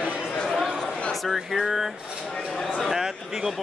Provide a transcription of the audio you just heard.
So we're here at the BeagleBoard.